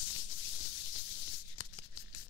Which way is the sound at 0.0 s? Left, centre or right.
Left.